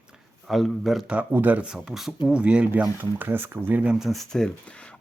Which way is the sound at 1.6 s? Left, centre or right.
Centre.